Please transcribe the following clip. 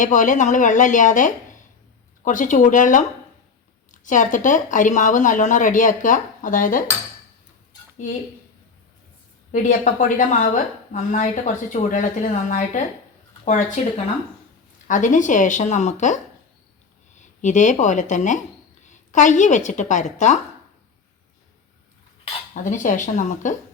ഇതേപോലെ നമ്മൾ വെള്ളമില്ലാതെ കുറച്ച് ചൂടുവെള്ളം ചേർത്തിട്ട് അരിമാവ് നല്ലോണം റെഡിയാക്കുക. അതായത് ഈ ഇടിയപ്പപ്പൊടിയുടെ മാവ് നന്നായിട്ട് കുറച്ച് ചൂടുവെള്ളത്തിൽ നന്നായിട്ട് കുഴച്ചെടുക്കണം. അതിന് ശേഷം നമുക്ക് ഇതേപോലെ തന്നെ കൈ വെച്ചിട്ട് പരത്താം. അതിന് ശേഷം നമുക്ക്